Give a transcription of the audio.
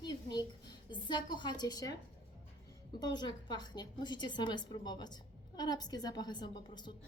W mig zakochacie się. Boże, jak pachnie. Musicie same spróbować. Arabskie zapachy są po prostu.